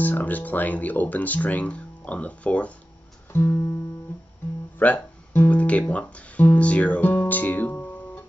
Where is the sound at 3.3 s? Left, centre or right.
Left.